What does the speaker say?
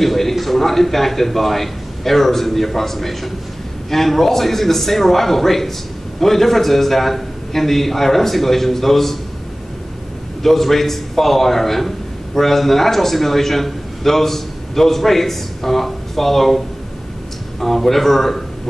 Simulating, so we're not impacted by errors in the approximation. And we're also using the same arrival rates. The only difference is that in the IRM simulations, those rates follow IRM, whereas in the natural simulation, those rates follow whatever